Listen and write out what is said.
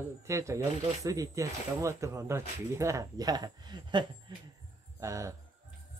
Thiaj tseem yog nkauj xwb tiag tiag tsis tau muaj tus hluas nraug tswv li na.